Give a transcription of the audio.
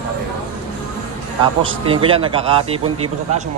Tapos tingin ko dyan, nagkakatipon-tipon sa taas yung